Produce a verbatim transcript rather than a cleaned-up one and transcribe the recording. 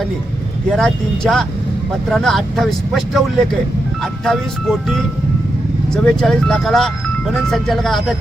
तेरा तीनच्या पत्रानं अठ्ठावीस स्पष्ट उल्लेख आहे, अठ्ठावीस कोटी चव्वेचाळीस लाखाला पणन संचालक. आता.